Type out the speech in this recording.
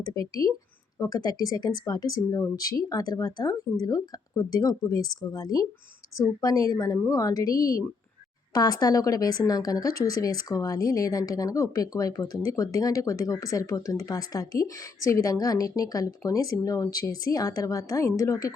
పెట్టి ఒక 30 సెకండ్స్ పాటు సిమ్లో ఉంచి ఆ తర్వాత ఇందులో కొద్దిగా ఉప్పు వేసుకోవాలి. సో ఉప్పు అనేది మనము ఆల్రెడీ పాస్తాలో కూడా వేసున్నాం కనుక చూసి వేసుకోవాలి, లేదంటే కనుక ఉప్పు ఎక్కువైపోతుంది. కొద్దిగా అంటే కొద్దిగా ఉప్పు సరిపోతుంది పాస్తాకి. సో ఈ విధంగా అన్నిటినీ కలుపుకొని సిమ్లో ఉంచేసి ఆ తర్వాత ఇందులోకి.